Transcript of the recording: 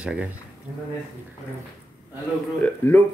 Guys. Halo, bro. Look.